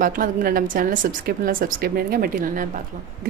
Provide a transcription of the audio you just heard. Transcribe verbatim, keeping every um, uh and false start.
பார்க்கலாம். அதுக்கு முன்னாடி நம்ம சேனலை சப்ஸ்கிரைப் பண்ணலாம், சப்ஸ்கிரைப் பண்ணிடுங்க. மெட்டீரியல் என்னன்னு பார்க்கலாம்.